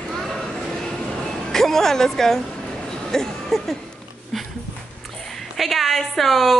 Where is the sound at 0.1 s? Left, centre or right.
Centre.